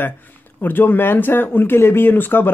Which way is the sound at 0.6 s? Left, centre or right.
Left.